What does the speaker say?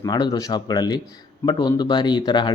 ಮಾಡಿದ್ರು ಶಾಪ್ಗಳಲ್ಲಿ. ಬಟ್ ಒಂದು ಬಾರಿ ಈ ಥರ.